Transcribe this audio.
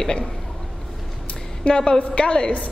Now, both galleys